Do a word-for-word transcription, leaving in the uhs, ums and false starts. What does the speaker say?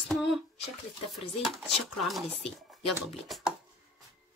شكل التفريزات شكله عامل إزاي، يلا بينا.